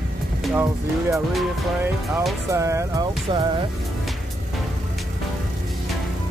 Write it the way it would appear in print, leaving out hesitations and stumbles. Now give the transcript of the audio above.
Y'all see, we got red flame outside, outside.